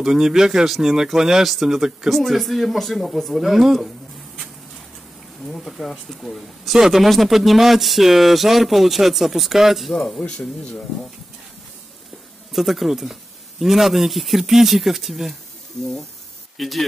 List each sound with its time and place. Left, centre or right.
0.0 s speech: centre
5.7 s speech: centre
10.0 s speech: centre
12.5 s speech: centre
15.8 s speech: centre
16.5 s speech: centre